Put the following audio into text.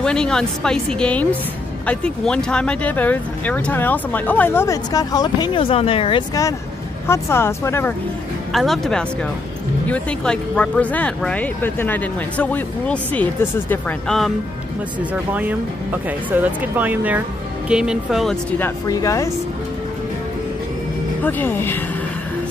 Winning on spicy games. I think one time I did, but every time else I'm like, oh, I love it. It's got jalapenos on there. It's got hot sauce, whatever. I love Tabasco. You would think like represent, right? But then I didn't win. So we'll see if this is different. Let's use our volume. Okay, so let's get volume there. Game info, let's do that for you guys. Okay.